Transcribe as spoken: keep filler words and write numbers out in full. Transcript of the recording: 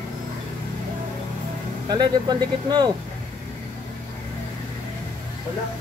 Kalit, yung pandikit mo. Wala.